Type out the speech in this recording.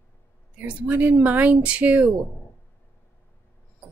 There's one in mine too.